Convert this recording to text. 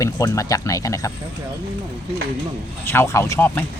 เป็นคนมาจากไหนกันนะครับ แถวๆนี้มั่งที่อื่นมั่ง ชาวเขาชอบไหม?